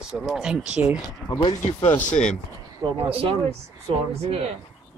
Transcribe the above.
Thank you. And where did you first see him? Well, my son saw him here.